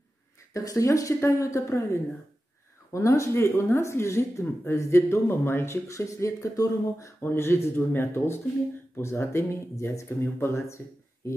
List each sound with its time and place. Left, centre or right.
0.5 s speech: left